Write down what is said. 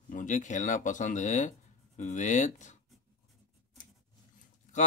मुझे खेलना पसंद है, विथ।